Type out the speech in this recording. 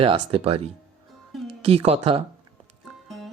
আসতে পারি। কি কথা?